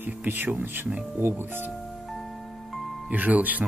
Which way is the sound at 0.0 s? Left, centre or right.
Right.